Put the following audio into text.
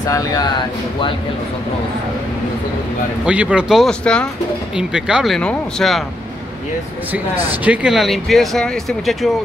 Salga igual que en los otros lugares. Oye, pero todo está impecable, ¿no? O sea, Y es sí, chequen la limpieza. Este muchacho